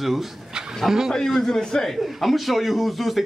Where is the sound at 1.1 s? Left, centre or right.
Centre.